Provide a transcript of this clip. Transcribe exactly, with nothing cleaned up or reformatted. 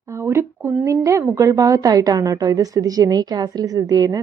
ഒരു കുന്നിന്റെ മുകൾ ഭാഗത്തായിട്ടാണ് കേട്ടോ ഇത് സ്ഥിതി ചെയ്യുന്നത്, ഈ കാസിൽ സ്ഥിതി ചെയ്യുന്നത്.